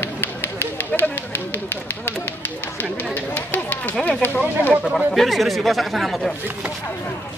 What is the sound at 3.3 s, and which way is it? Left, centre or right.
Speech, left.